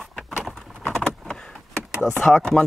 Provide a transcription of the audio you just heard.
Das hakt man